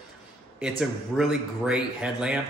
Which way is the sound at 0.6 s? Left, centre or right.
Centre.